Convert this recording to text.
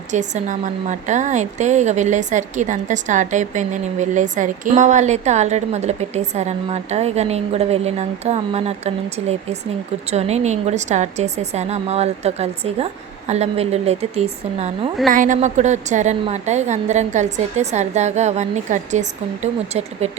చేస్తున్నాం అనమాట. అయితే ఇక వెళ్ళేసరికి ఇదంతా స్టార్ట్ అయిపోయింది. నేను వెళ్ళేసరికి అమ్మ వాళ్ళు అయితే ఆల్రెడీ మొదలు పెట్టేశారనమాట. ఇక నేను కూడా వెళ్ళినాక అమ్మని అక్కడి నుంచి లేపేసి నేను కూర్చొని నేను కూడా స్టార్ట్ చేసేసాను అమ్మ వాళ్ళతో కలిసి. ఇక అల్లం వెల్లుల్లి అయితే తీస్తున్నాను. నాయనమ్మ కూడా వచ్చారనమాట. ఇక అందరం కలిసి అయితే సరదాగా అవన్నీ కట్ చేసుకుంటూ ముచ్చట్లు పెట్టు.